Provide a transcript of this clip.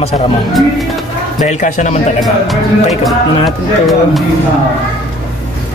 Masara mo. Dahil kasya naman talaga. Okay, kabit na natin to.